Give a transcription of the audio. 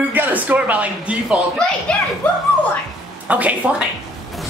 We've got to score by default. Wait, Daddy, one more. Okay, fine.